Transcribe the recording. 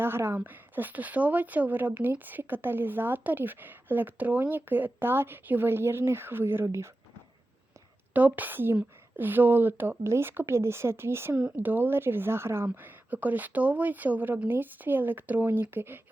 За грам. Застосовується у виробництві каталізаторів, електроніки та ювелірних виробів. Топ-7. Золото близько 58 доларів за грам. Використовується у виробництві електроніки.